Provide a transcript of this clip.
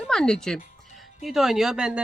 Değil mi anneciğim? Yiğit oynuyor. Ben de.